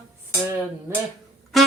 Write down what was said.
셋, 넷.